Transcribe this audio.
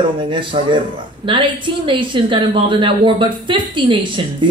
En esa guerra. Not 18 nations got involved in that war, but 50 nations.